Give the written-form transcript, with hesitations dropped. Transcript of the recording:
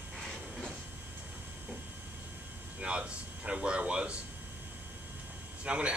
So now it's kind of where I was. So now I'm going to